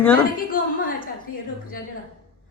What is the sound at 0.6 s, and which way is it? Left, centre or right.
Speech, left.